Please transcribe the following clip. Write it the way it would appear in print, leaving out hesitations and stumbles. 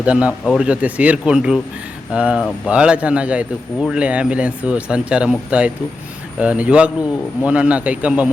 ಅದನ್ನು ಅವ್ರ ಜೊತೆ ಸೇರಿಕೊಂಡ್ರು. ಭಾಳ ಚೆನ್ನಾಗಾಯಿತು. ಕೂಡಲೇ ಆ್ಯಂಬುಲೆನ್ಸು ಸಂಚಾರ ಮುಕ್ತ ಆಯಿತು. ನಿಜವಾಗ್ಲೂ ಮೋನಣ್ಣ ಕೈಕಂಬ.